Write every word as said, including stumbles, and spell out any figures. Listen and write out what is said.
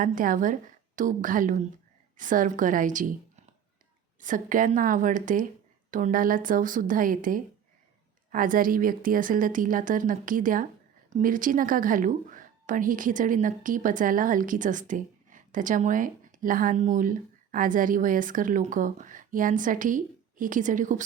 त्यावर तूप घालून सर्व करायची. सगळ्यांना आवडते, तोंडाला चवसुद्धा येते. आजारी व्यक्ती असेल तर तिला तर नक्की द्या. मिरची नका घालू, पण ही खिचडी नक्की पचायला हलकीच असते. त्याच्यामुळे लहान मूल, आजारी वयस्कर लोकं यांसाठी ही खिचडी खूप.